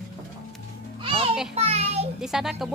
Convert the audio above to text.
Oke. Di sana kebun.